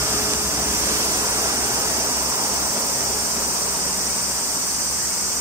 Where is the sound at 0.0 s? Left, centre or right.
Right.